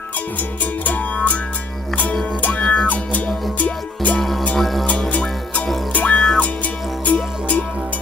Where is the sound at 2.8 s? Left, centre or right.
Left.